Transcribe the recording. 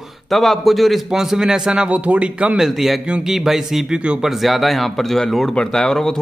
तब आपको जो रिस्पॉन्सिवनेस है ना वो थोड़ी कम मिलती है, क्योंकि भाई सीपीयू के ऊपर ज्यादा यहाँ पर जो है लोड पड़ता है और वो।